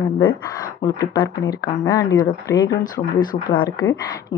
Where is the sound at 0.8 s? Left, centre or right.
Centre.